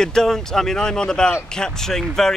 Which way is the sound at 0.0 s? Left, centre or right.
Centre.